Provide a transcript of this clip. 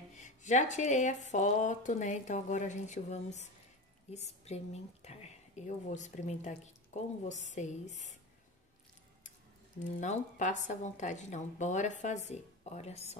Já tirei a foto, né? Então agora a gente vamos experimentar. Eu vou experimentar aqui com vocês. Não passa vontade não, bora fazer. Olha só.